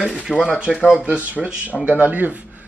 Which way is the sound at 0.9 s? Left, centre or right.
Centre.